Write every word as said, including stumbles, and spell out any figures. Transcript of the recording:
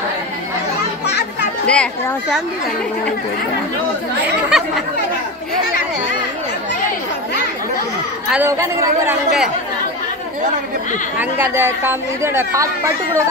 அது உட்காந்துக்கிறாங்க அங்க அங்க அந்த இதோட பட்டு கூட.